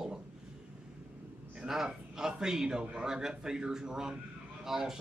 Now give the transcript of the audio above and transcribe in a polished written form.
them. And I feed over. I got feeders and run all